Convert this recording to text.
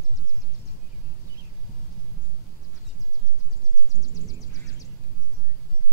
(no speech)